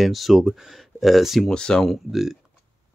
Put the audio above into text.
Sobre a simulação de.